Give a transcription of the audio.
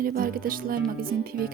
Merhaba arkadaşlar, Magazin TV.